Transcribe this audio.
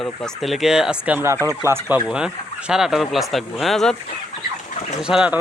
Plus. তাহলে কি আজকে আমরা 18 প্লাস পাবো? হ্যাঁ, 18.5 প্লাস থাকবো। হ্যাঁ আজাদ, আজকে 18.5।